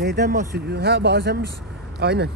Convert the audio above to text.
Neyden bahsediyorsun? Ha bazen biz aynen.